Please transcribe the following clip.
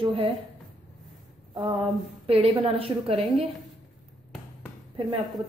जो है पेड़े बनाना शुरू करेंगे, फिर मैं आपको।